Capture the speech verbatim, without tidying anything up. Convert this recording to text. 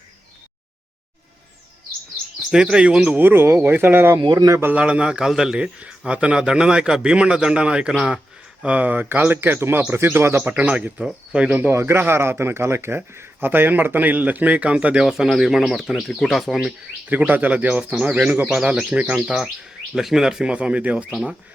ಸ್ನೇಹಿತರೆ, ಈ ಒಂದು ಊರು ಹೊಯ್ಸಳರ ಮೂರನೇ ಬಲ್ಲಾಳನ ಕಾಲದಲ್ಲಿ ಆತನ ದಂಡನಾಯಕ ಭೀಮಣ್ಣ ದಂಡನಾಯಕನ ಆ, ಕಾಲಕ್ಕೆ ತುಂಬ ಪ್ರಸಿದ್ಧವಾದ ಪಟ್ಟಣ ಆಗಿತ್ತು. ಸೊ ಇದೊಂದು ಅಗ್ರಹಾರ ಆತನ ಕಾಲಕ್ಕೆ. ಆತ ಏನು ಮಾಡ್ತಾನೆ, ಇಲ್ಲಿ ಲಕ್ಷ್ಮೀಕಾಂತ ದೇವಸ್ಥಾನ ನಿರ್ಮಾಣ ಮಾಡ್ತಾನೆ. ತ್ರಿಕೂಟ ಸ್ವಾಮಿ, ತ್ರಿಕೂಟಾಚಲ ದೇವಸ್ಥಾನ, ವೇಣುಗೋಪಾಲ, ಲಕ್ಷ್ಮೀಕಾಂತ, ಲಕ್ಷ್ಮೀ ನರಸಿಂಹಸ್ವಾಮಿ ದೇವಸ್ಥಾನ.